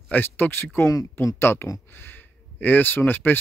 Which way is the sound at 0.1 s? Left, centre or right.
Left.